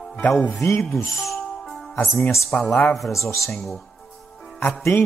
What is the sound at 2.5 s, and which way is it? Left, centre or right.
Speech, left.